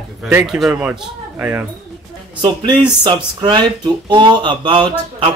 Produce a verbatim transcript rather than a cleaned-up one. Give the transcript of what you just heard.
Thank you very much, Ayan. So please subscribe to All About.